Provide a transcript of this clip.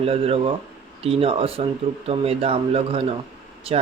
द्रव. 3. असंतृप्त मेदाम्ल घन.